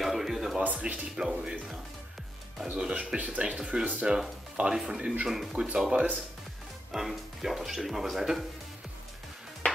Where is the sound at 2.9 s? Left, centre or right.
Right.